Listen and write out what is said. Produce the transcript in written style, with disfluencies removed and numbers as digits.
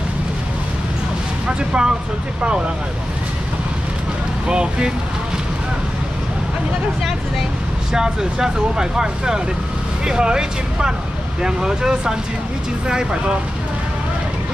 啊，这包剩这包有人爱无？5斤。啊，你那个虾子呢？虾子500块，这里一盒1斤半，两盒就是3斤，一斤剩下100多。